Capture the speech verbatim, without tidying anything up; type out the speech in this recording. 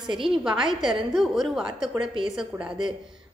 சரி, நீ வாய் திறந்து ஒரு வார்த்தை கூட பேசக்கூடாது.